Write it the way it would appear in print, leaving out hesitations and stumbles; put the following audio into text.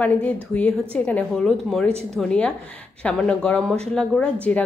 পানি দিয়ে ধুয়ে হচ্ছে এখানে হলুদ, মরিচ, ধনিয়া, সামান্য গরম মশলা গুঁড়া, জিরা।